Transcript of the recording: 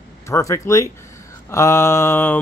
perfectly.